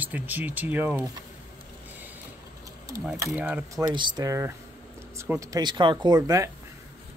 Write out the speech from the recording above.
The GTO might be out of place there. Let's go with the Pace Car Corvette.